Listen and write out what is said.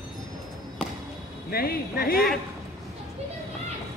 नहीं नहीं।